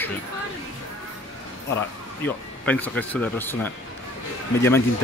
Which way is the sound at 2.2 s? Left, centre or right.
Centre.